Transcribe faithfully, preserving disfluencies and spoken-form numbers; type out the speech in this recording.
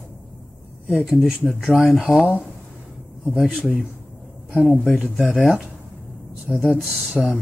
Air conditioner drain hole, I've actually panel beated that out, so that's um,